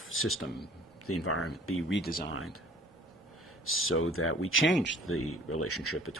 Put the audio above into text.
System, the environment, be redesigned so that we change the relationship between